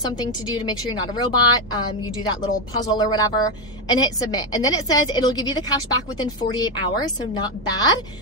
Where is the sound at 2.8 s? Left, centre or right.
Centre.